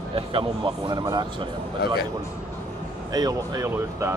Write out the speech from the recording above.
Ehkä mun makuun enemmän actionia, mutta kyllä niin kuin, ei ollut yhtään.